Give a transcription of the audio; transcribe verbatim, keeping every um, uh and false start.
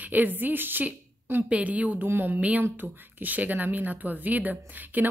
Existe um período, um momento que chega na minha e na tua vida que não